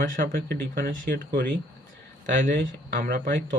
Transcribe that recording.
সাপেক্ষে ডিফারেন্সিয়েট করি, তাহলে আমরা পাই।